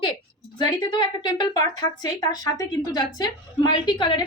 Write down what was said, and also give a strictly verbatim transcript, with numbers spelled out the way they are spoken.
ওকে, জারিতে তো একটা temple part থাকছেই, তার সাথে কিন্তু যাচ্ছে মাল্টি কালারের।